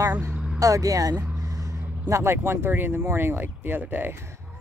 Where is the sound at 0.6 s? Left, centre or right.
Right.